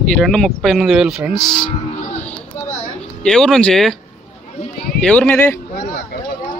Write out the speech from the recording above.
ఈ రెండు 38,000 ఫ్రెండ్స్. ఏ ఊరు నుంచి? ఏ ఊరు మీది?